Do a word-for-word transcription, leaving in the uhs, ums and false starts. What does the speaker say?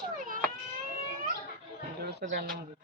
Dolu sé gannam.